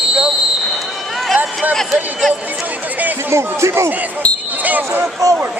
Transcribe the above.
Go. There you go. Keep moving. Keep moving. Keep moving. Forward.